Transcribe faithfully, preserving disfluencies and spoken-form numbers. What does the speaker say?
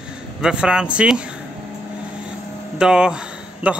We Francji do, do.